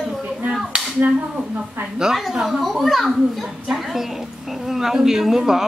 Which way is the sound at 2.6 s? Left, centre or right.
Centre.